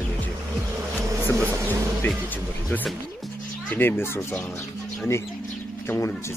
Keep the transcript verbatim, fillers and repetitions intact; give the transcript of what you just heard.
ནས ཅིག སེམས པ བཟང པོ དཔེ གལ ཆེན པོ རེད འདུག བསམ གི། དེ ནས མི སོང ཙང ཨ ནི སྐྱབས མགོན རིན པོ ཆེ།